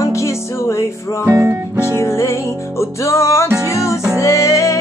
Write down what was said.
Kiss away from killing. Oh, don't you say.